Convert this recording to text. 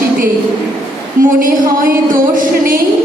মনে হয় দোষ নেই।